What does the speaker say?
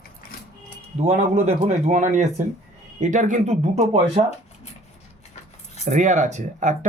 দুয়ানাগুলো দেখুন, এই দুয়ানা নিয়ে এসছেন। এটার কিন্তু দুটো পয়সা রেয়ার আছে, একটা।